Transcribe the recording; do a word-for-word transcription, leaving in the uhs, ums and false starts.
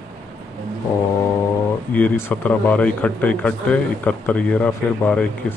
और ये रही सत्रह बारह इकट्ठे इकट्ठे इकहत्तर, ये रहा फिर बारह इक्कीस।